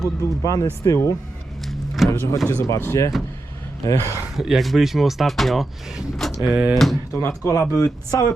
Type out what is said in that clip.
Był dbany z tyłu, także chodźcie, zobaczcie. Jak byliśmy ostatnio, to nadkola były całe.